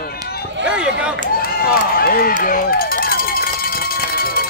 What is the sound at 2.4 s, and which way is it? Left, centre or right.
Run, left.